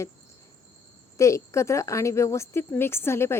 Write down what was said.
ते एकत्र आणि व्यवस्थित मिक्स झाले पाहिजे.